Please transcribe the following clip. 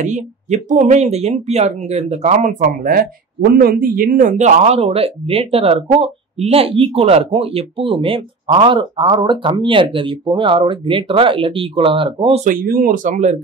எப்பவுமே இந்த என்பிஆர்ங்கிற இந்த காமன் ஃபார்ம்ல ஒன்று வந்து என் வந்து ஆரோட கிரேட்டரா இருக்கும், இல்லை ஈக்குவலா இருக்கும். எப்பவுமே ஆரோட கம்மியா இருக்காது, எப்பவுமே ஆரோட கிரேட்டரா இல்லாட்டி ஈக்குவலா தான் இருக்கும். ஸோ இதுவும் ஒரு சம்ல இருக்கு.